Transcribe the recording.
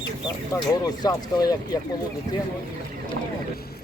Так гору цяцькали, як малу дитину.